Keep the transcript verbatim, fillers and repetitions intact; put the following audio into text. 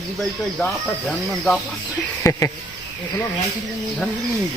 Bike যা আছে van man যা আছে। এগুলো ভ্যান। ভ্যান।